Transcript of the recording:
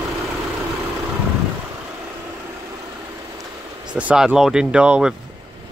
It's the side loading door with